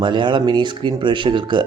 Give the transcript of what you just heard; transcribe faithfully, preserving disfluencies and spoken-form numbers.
മലയാള mini screen പ്രേക്ഷകർക്ക്.